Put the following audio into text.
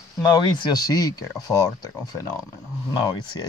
Maurizio sì che era forte, era un fenomeno. Maurizio.